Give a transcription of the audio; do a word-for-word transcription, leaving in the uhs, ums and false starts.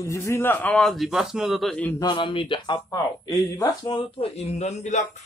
যিবিলাক আমাৰ জীৱাশ্মজাত ইন্ধন আমি দেখা পাওঁ, এই জীৱাশ্মজাত ইন্ধনবিলাক।